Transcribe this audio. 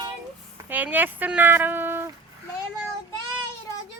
ఏం చేస్తున్నారు? మేమైతే ఈరోజు.